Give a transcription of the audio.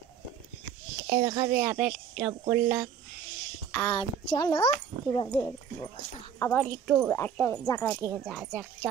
এরকম আবার এরকম করলাম। আর চলো তোমাদের আবার একটু একটা জায়গা নিয়ে যাওয়া যাক।